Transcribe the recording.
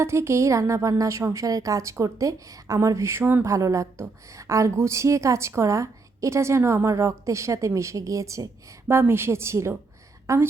থেকেই রান্নাবান্না, সংসারের কাজ করতে আমার ভীষণ ভালো লাগতো। আর গুছিয়ে কাজ করা, এটা যেন আমার রক্তের সাথে মিশে গিয়েছে বা মিশেছিল। আমি।